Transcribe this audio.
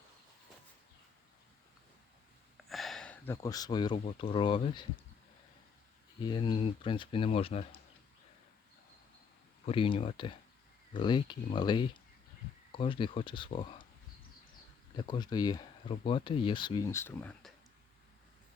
Також свою роботу робить. І, в принципі, не можна порівнювати великий, малий. Кожен хоче свого. Для кожної роботи є свій інструмент.